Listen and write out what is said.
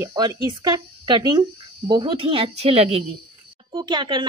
और इसका कटिंग बहुत ही अच्छे लगेगी। आपको क्या करना।